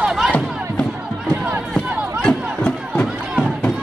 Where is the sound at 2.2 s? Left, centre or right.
Centre.